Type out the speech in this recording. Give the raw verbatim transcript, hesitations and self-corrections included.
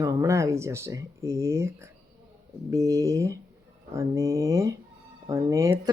હમણાં આવી જશે. એક, બે અને અને.